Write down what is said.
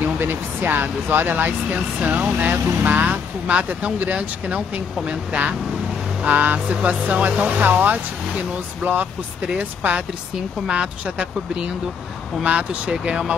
Beneficiadas. Olha lá a extensão, né, do mato. O mato é tão grande que não tem como entrar. A situação é tão caótica que nos blocos 3, 4 e 5 o mato já está cobrindo. O mato chega a uma